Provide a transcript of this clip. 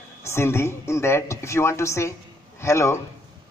Sindhi. In that, if you want to say hello,